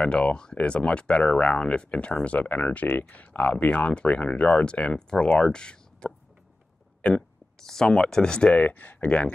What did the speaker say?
Grendel is a much better round in terms of energy beyond 300 yards, and for large, and somewhat to this day, again,